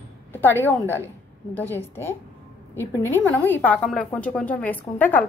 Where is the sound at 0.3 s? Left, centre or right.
Centre.